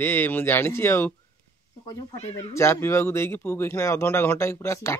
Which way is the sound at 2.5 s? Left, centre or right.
Centre.